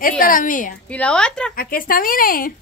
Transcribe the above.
Esta es la mía. ¿Y la otra? Aquí está, mire.